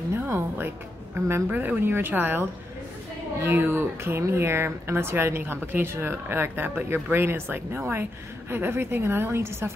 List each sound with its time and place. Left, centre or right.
0.1 s music: right
1.1 s a woman's voice: right
1.5 s a woman's voice: right